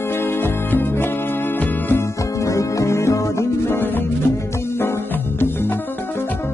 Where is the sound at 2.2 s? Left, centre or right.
Left.